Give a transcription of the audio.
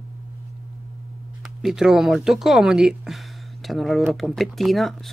Li trovo molto comodi, hanno la loro pompettina.